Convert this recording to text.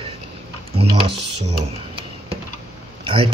O nosso. Aí.